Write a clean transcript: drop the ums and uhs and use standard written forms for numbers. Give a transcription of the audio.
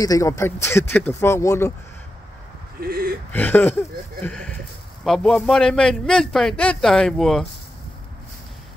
He gonna paint the front window. Yeah. My boy Money made Mitch paint that thing, boy.